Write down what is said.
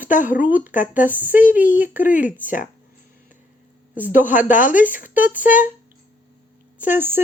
Грудка та сиві її крильця. Здогадались, хто це? Це